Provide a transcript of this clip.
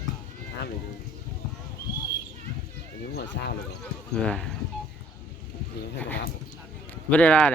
ถามเลยดู อายุฮอด 20 แล้วบ่ เออ นี่ให้บ่ครับ บ่ได้ลา